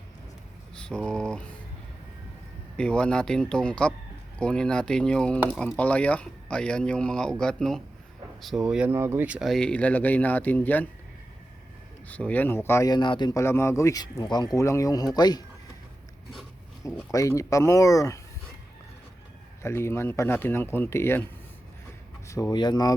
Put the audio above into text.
So iwan natin tong cup, kunin natin yung ampalaya. Ayan yung mga ugat, no. So yan mga gawiks ay ilalagay natin dyan. So yan, hukayan natin pala mga gawiks. Mukhang kulang yung hukay. Hukay pa more. Taliman pa natin ng konti yan. So yan mga